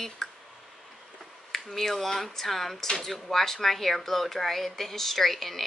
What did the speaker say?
Take me a long time to wash my hair, blow dry it, then straighten it.